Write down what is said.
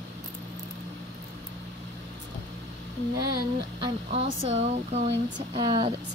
And then I'm also going to add